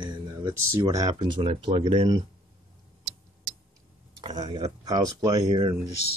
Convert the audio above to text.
And let's see what happens when I plug it in. I got a power supply here, and just